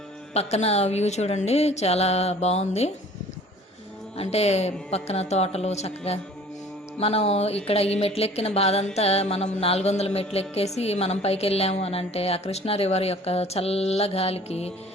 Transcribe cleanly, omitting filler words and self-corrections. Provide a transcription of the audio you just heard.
పక్కన వ్యూ చూడండి, చాలా బాగుంది. అంటే పక్కన తోటలు చక్కగా. మనం ఇక్కడ ఈ మెట్లు ఎక్కిన బాధ అంతా మనం 400 మెట్లు ఎక్కేసి మనం పైకి వెళ్ళాము అని అంటే ఆ కృష్ణా రివర్ యొక్క చల్ల గాలికి.